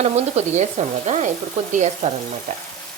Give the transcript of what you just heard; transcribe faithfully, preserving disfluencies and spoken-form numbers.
మనం ముందు కొద్దిగా వేస్తాం కదా, ఇప్పుడు కొద్దిగా వేస్తారనమాట.